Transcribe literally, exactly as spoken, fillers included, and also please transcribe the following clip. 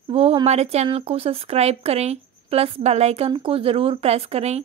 वो हमारे चैनल को सब्सक्राइब करें, plus bell icon को ज़रूर प्रेस करें।